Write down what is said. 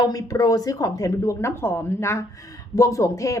มีโปรซื้อของแถมดวงน้ำหอมนะ บวงสรวงเทพ